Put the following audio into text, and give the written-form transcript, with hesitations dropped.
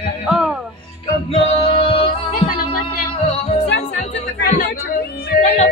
Aw.